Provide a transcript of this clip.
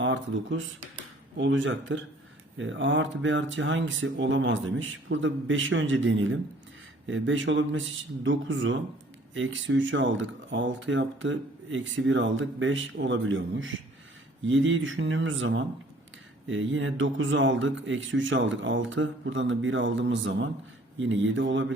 Artı 9 olacaktır. A artı B artı C hangisi olamaz demiş. Burada 5'i önce deneyelim. 5 olabilmesi için 9'u eksi 3'ü aldık. 6 yaptı. Eksi 1 aldık. 5 olabiliyormuş. 7'yi düşündüğümüz zaman yine 9'u aldık. Eksi 3'ü aldık. 6. Buradan da 1 aldığımız zaman yine 7 olabilir.